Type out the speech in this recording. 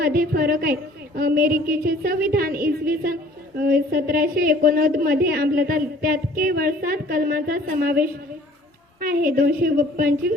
मध्ये फरक आहे. अमेरिकेचे संविधान इसवी सन 1789मध्ये अंमलात आले. त्यात केवळ सात कलमांचा समावेश आहे. 225.